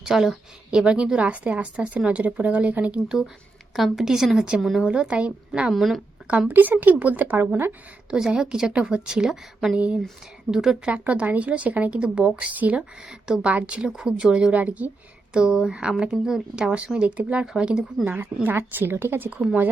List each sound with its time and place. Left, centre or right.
0.0 s a woman's voice: centre
3.8 s a woman's voice: centre
4.9 s a woman's voice: centre
5.7 s a woman's voice: centre
6.5 s speech: right
8.1 s a woman's voice: centre
9.7 s a woman's voice: centre
18.0 s speech: right
19.3 s speech: centre